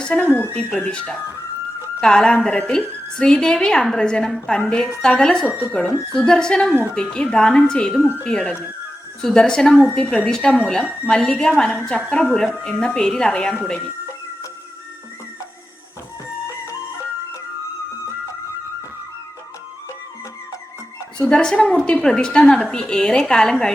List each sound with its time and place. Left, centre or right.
0.0 s a woman's voice: centre
21.2 s a woman's voice: centre